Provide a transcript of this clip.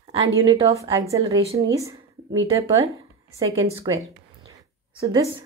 And unit of acceleration is meter per second square. So this